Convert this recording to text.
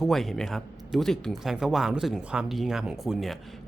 ช่วยเห็นไหมครับ รู้สึกถึงแสงสว่างรู้สึกถึงความดีงามของคุณเนี่ย